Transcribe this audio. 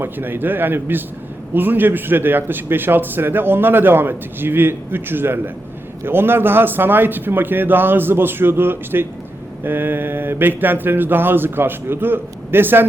Makineydi. Yani biz uzunca bir sürede, yaklaşık 5-6 senede onlarla devam ettik GV 300'lerle. Onlar daha sanayi tipi makineyi daha hızlı basıyordu. İşte beklentilerimizi daha hızlı karşılıyordu. Desen